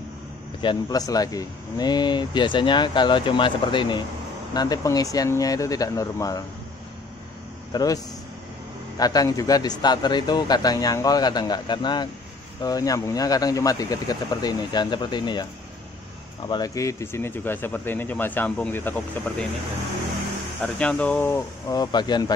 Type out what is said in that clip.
Bagian plus lagi. Ini biasanya kalau cuma seperti ini, nanti pengisiannya itu tidak normal. Terus kadang juga di starter itu kadang nyangkol, kadang enggak, karena nyambungnya kadang cuma diikat-ikat seperti ini. Jangan seperti ini ya. Apalagi di sini juga seperti ini, cuma sambung ditekuk seperti ini. Harusnya untuk bagian-bagian.